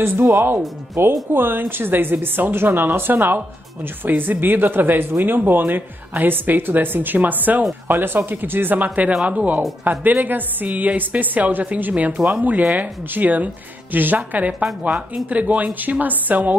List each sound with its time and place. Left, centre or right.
0.2 s a woman's voice: right
7.9 s a woman's voice: right
8.7 s speech: right
9.9 s speech: right
14.6 s speech: centre
15.2 s speech: right